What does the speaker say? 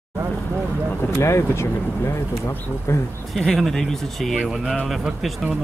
Купляєте чи не купляєте, завтра? Я його не дивлюся, чи є воно, але фактично воно.